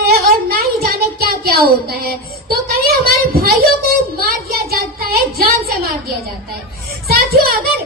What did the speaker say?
है और ना ही जाने क्या क्या होता है। तो कहीं हमारे भाइयों को मार दिया जाता है, जान से मार दिया जाता है। साथियों, अगर